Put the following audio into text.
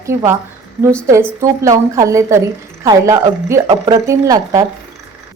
किंवा नुसतेच तूप लावून खाल्ले तरी खायला अगदी अप्रतिम लागतात.